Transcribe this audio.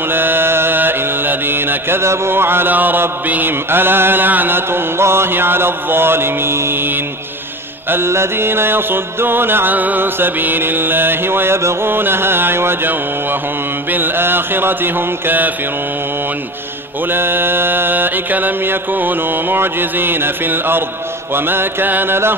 هؤلاء الذين كذبوا على ربهم ألا لعنة الله على الظالمين. الذين يصدون عن سبيل الله ويبغونها عوجا وهم بالآخرة هم كافرون. أولئك لم يكونوا معجزين في الأرض وما كان لهم.